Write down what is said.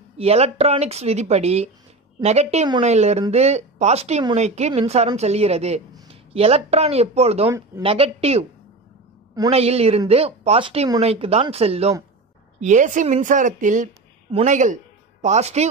Electronics விதிப்படி negative முனையிலிருந்து positive முனைக்கு மின்சாரம் செல்கிறது. எலக்ட்ரான் எப்பொழுதும் நெகட்டிவ் முனையில் இருந்து பாசிட்டிவ் முனைக்கு தான் செல்லும். ஏசி மின்சாரத்தில் முனைகள் பாசிட்டிவ்.